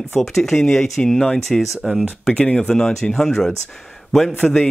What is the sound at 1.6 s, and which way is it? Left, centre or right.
Speech, centre.